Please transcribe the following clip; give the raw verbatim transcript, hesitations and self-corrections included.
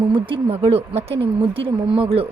ಮುದ್ದಿನ ಮಗಳು ಮತ್ತು ನಿಮ್ಮ ಮುದ್ದಿನ ಮೊಮ್ಮಗಳು.